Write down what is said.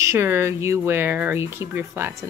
Sure you wear or you keep your flats in.